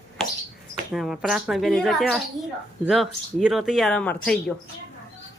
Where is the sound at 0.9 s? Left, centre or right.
Centre.